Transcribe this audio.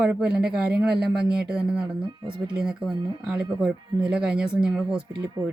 കുഴപ്പമില്ല, എന്റെ കാര്യങ്ങളെല്ലാം ഭംഗിയായിട്ട് തന്നെ നടന്നു. ഹോസ്പിറ്റലിൽ നിന്നൊക്കെ വന്നു. ആളിപ്പോൾ കുഴപ്പമൊന്നുമില്ല. കഴിഞ്ഞ ദിവസം ഞങ്ങൾ ഹോസ്പിറ്റലിൽ പോയി.